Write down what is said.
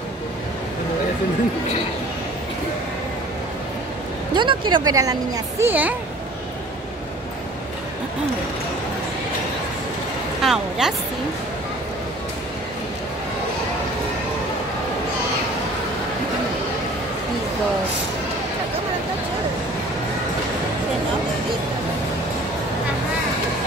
Yo no quiero ver a la niña así, ¿eh? Ahora sí. Y dos. La cámara está chévere. ¿Sí, no? Ajá.